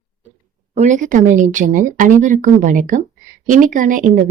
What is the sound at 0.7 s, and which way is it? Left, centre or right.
A woman's voice, right.